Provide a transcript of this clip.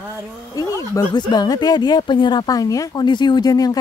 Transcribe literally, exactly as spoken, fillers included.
Ini bagus banget ya dia penyerapannya. Kondisi hujan yang kayak